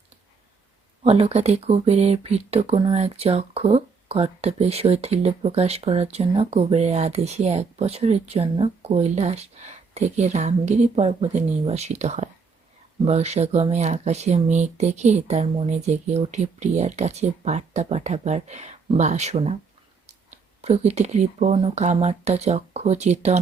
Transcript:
অলকাতে কুবেরের ভৃত্য কোনো এক যক্ষ কর্তব্যের শৈথিল্য প্রকাশ করার জন্য কুবেরের আদেশে এক বছরের জন্য কৈলাস থেকে রামগিরি পর্বতে নির্বাসিত হয়। বর্ষাগমে আকাশে মেঘ দেখে তার মনে জেগে ওঠে প্রিয়ার কাছে বার্তা পাঠাবার বাসনা। প্রকৃতি কৃপণ ও কামার্তা যক্ষ চেতন।